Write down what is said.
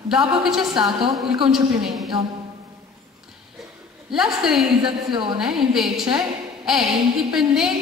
Dopo che c'è stato il concepimento. La sterilizzazione invece è indipendente.